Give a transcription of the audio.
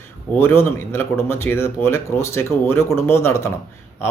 ഓരോന്നും ഇന്നലെ കുടുംബം ചെയ്തതുപോലെ ക്രോസ് ചെക്ക് ഓരോ കുടുംബവും നടത്തണം. ആ.